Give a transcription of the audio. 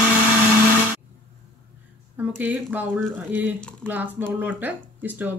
നമുക്ക് ഈ ഗ്ലാസ് ബൗളിലോട്ട് ഈ